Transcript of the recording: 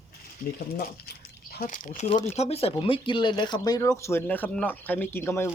นี่ครับเนาะ ถ้าผงชูรสนี่ถ้าไม่ใส่ผมไม่กินเลยนะครับ ไม่โลกสวยนะครับเนาะ ใครไม่กินก็ไม่